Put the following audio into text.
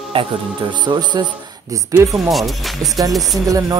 According to our sources, this beautiful mall is currently single and not.